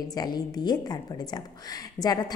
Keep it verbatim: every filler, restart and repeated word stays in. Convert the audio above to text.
জ্বালিয়ে দিয়ে তারপরে যাব। যারা।